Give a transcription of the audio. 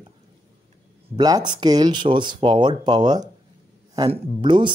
Black scale shows forward power and blue